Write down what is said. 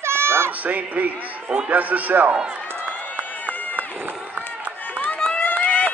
From St. Pete's, Odessa Sell.